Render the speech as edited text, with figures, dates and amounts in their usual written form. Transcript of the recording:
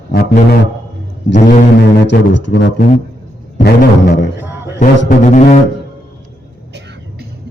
आपल्याला जिल्ह्याला मिळण्याच्या दृष्टिकोनातून फायदा होणार आहे. त्याच पद्धतीनं.